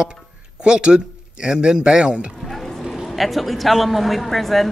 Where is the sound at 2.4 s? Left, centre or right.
Centre.